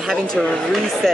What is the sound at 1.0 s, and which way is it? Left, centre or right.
Speech, centre.